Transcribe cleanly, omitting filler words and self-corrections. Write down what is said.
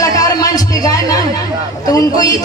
कलाकार मंच पे गाए ना तो उनको ये।